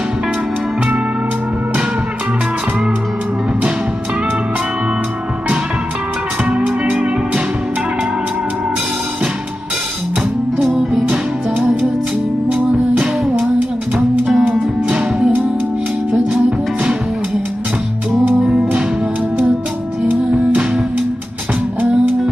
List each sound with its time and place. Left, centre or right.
6.5 s music: centre
10.8 s music: centre
13.9 s music: centre
18.4 s music: centre
20.2 s music: right